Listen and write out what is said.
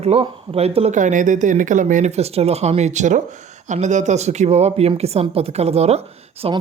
రైతులకు ఆయన ఏదైతే ఎన్నికల మేనిఫెస్టోలో హామీ ఇచ్చారో అన్నదాత సుఖీభవ, పిఎం కిసాన్ పథకాల ద్వారా.